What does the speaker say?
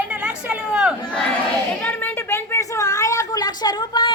2 లక్షలు, retirement benefits ఆయాకు 1,00,000 రూపాయలు.